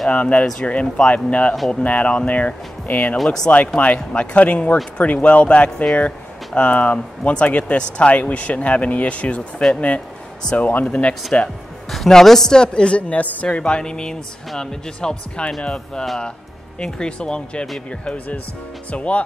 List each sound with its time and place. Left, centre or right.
0.1 s speech: left
10.6 s speech: left
11.3 s speech: left
12.1 s a woman's voice: centre
12.5 s speech: left
13.1 s speech: left
18.0 s speech: left